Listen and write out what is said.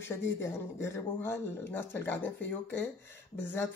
شديد يعني، جربوها الناس اللي قاعدين في UK بالذات.